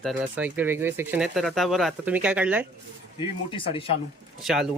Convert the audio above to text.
तर असं इकडे वेगवेगळे सेक्शन आहेत. तर आता बरं, आता तुम्ही काय काढलाय? ही मोठी साडी, शालू. शालू.